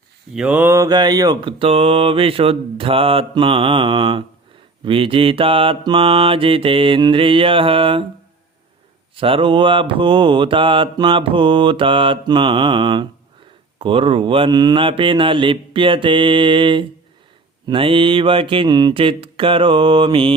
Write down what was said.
योगयुक्तो विशुद्धात्मा विजितात्मा जितेन्द्रियः। सर्वभूतात्मभूतात्मा कुर्वन्नपि न लिप्यते। नैव किञ्चित् करोमि।